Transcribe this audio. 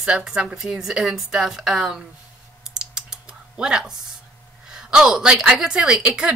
Stuff, because I'm confused and stuff. What else? Oh, like, I could say, like, it could